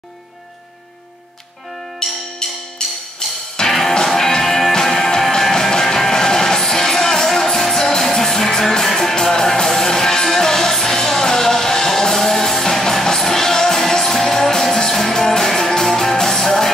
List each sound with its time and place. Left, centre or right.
2.0 s music: centre
3.6 s music: centre